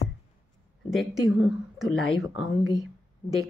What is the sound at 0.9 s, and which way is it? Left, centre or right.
Speech, centre.